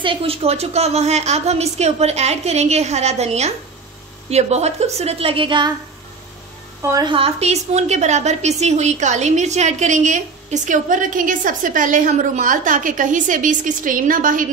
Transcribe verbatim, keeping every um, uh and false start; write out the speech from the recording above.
से खुश्क हो चुका हुआ है। अब हम इसके ऊपर ऐड करेंगे हरा धनिया, ये बहुत खूबसूरत लगेगा। और हाफ टी स्पून के बराबर पिसी हुई काली मिर्च ऐड करेंगे। इसके ऊपर रखेंगे सबसे पहले हम रुमाल, ताकि कहीं से भी इसकी स्टीम ना बाहर।